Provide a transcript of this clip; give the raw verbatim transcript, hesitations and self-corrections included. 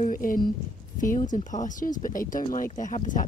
In fields and pastures, but they don't like their habitat.